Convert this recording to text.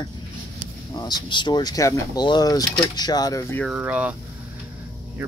Some storage cabinet below. Quick shot of your